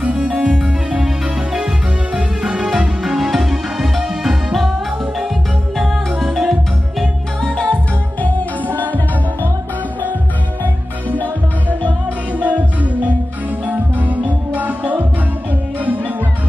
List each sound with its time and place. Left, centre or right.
0.0 s music: right; by 4.7 s centre
5.8 s music: centre
7.4 s music: centre
12.4 s music: right